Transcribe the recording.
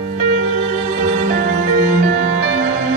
(no speech)